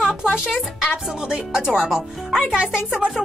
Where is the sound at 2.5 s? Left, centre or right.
Centre.